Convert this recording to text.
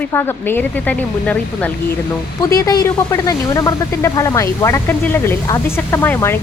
വിഭാഗം നേരത്തെ തന്നെ മുന്നറിയിപ്പ് നൽകിയിരുന്നു. പുതിയതായി രൂപപ്പെടുന്ന ന്യൂനമർദ്ദത്തിന്റെ ഫലമായി വടക്കൻ ജില്ലകളിൽ അതിശക്തമായ മഴ.